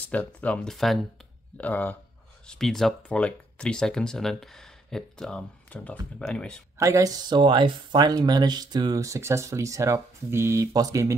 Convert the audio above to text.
That the fan speeds up for like 3 seconds and then it turns off again. But anyways, hi guys, so I finally managed to successfully set up the Bosgame Mini.